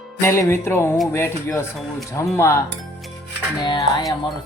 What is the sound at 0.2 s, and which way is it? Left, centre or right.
Speech, centre.